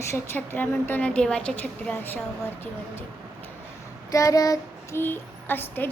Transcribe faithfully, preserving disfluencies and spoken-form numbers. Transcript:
अशा छत्र्या म्हणतो ना, देवाच्या छत्र्या अशा वरती वरती, तर ती असते.